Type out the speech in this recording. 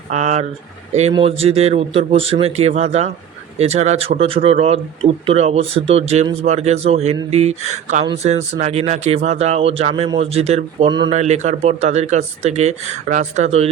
আর এই মসজিদের উত্তর পশ্চিমে কেভাদা, এছাড়া ছোট ছোট হ্রদ উত্তরে অবস্থিত। জেমস বার্গেস ও হেনরি কাউসেন্স নাগিনা কেভাদা ও জামে মসজিদের বর্ণনায় লেখার পর তাদের কাছ থেকে রাস্তা তৈরি।